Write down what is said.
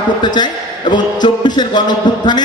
করতে চাই এবং 24-এর গণ অভ্যুত্থানে।